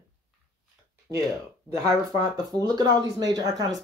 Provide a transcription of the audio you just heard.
Yeah, the Hierophant, the Fool. Look at all these major arcana.